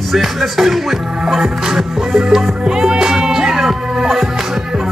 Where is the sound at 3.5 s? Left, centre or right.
Centre.